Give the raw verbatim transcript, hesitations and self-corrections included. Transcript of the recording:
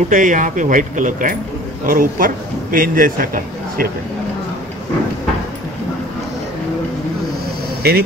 है यहाँ पे व्हाइट कलर का है और ऊपर पेन जैसा का शेप है। एनी।